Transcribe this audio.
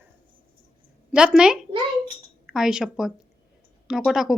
जात नाही? नाही. आई शपथ, नको टाकू.